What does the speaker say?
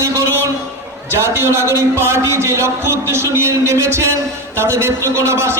করুন। জাতীয় নাগরিক পার্টি যে লক্ষ্য উদ্দেশ্য নিয়ে নেমেছেন তাতে নেত্রকোনাবাসী।